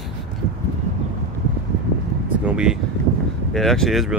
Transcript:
It's gonna be, it actually is really